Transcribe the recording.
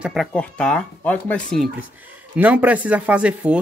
Para cortar, olha como é simples. Não precisa fazer força.